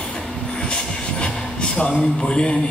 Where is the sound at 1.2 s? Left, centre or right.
Left.